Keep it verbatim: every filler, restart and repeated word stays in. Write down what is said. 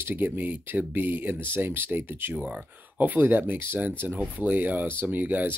To get me to be in the same state that you are. Hopefully that makes sense, and hopefully uh, some of you guys